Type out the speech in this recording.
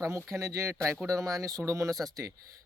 प्रामुख्याने जे ट्रायकोडर्मा आणि सुडोमोनस असते.